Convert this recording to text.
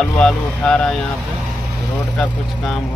आलू उठा रहा है यहाँ पे, रोड का कुछ काम।